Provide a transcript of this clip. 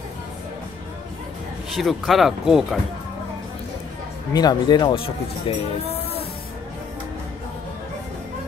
昼から豪華に南でのお食事です。